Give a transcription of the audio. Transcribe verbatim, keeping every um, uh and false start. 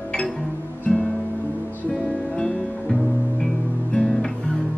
잡히지 않고.